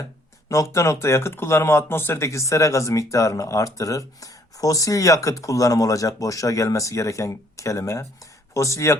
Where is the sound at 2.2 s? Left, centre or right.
Left.